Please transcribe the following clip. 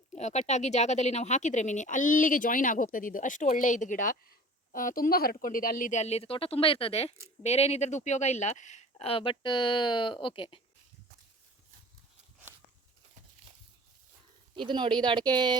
ಕಟ್ಟಾಗಿ ಜಾಗದಲ್ಲಿ ನಾವು ಹಾಕಿದರೆ ಮಿನಿ ಅಲ್ಲಿಗೆ ಜಾಯಿನ್ ಆಗಿ ಹೋಗ್ತದೆ ಇದು. ಅಷ್ಟು ಒಳ್ಳೆ ಇದು ಗಿಡ. ತುಂಬ ಹರಡ್ಕೊಂಡಿದೆ, ಅಲ್ಲಿದೆ ಅಲ್ಲಿದೆ, ತೋಟ ತುಂಬ ಇರ್ತದೆ. ಬೇರೆ ಏನಿದ್ರದ್ದು ಉಪಯೋಗ ಇಲ್ಲ, ಬಟ್ ಓಕೆ. ಇದು ನೋಡಿ, ಇದು ಅಡಿಕೆ.